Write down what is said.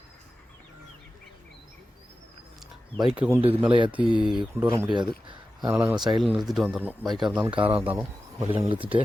பைக்கை கொண்டு இது மேலே ஏற்றி கொண்டு வர முடியாது. அதனால் அங்கே சைடில் நிறுத்திட்டு வந்துடணும். பைக்காக இருந்தாலும் காராக இருந்தாலும் வழியில் நிறுத்திட்டு.